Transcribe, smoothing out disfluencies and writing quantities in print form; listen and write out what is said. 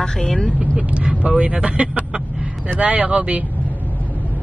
Akin. Pauwi na tayo. Na tayo, Kobe.